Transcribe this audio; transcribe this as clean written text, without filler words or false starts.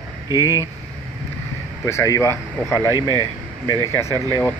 Y pues ahí va, ojalá y me deje hacerle